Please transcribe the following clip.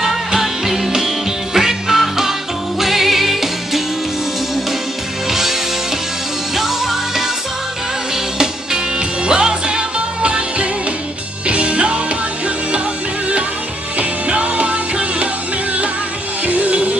Hurt me, break my heart the way you do. No one else on earth was ever worth it. No one could love me like, no one could love me like you.